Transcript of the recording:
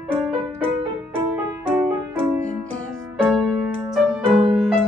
M F จังหวะ